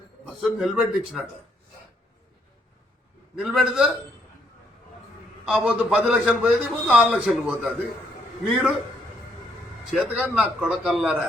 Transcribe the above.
Bus నిలబెట్టించినట్టు. నిలబెడితే ఆ పొద్దు 10 లక్షలు పోయేది, పొద్దు 6 లక్షలు పోతుంది. మీరు చేతగా నా కొడకల్లారా.